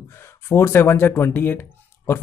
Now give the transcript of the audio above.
4 7 जा 28 और।